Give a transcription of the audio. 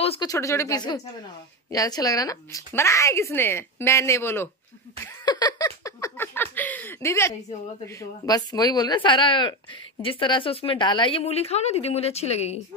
उसको छोटे छोटे पीस को यार अच्छा लग रहा है ना। बनाया किसने? मैंने, बोलो दीदी। बस वही बोल रहे ना, सारा जिस तरह से उसमें डाला। ये मूली खाओ ना दीदी, मूली अच्छी लगेगी।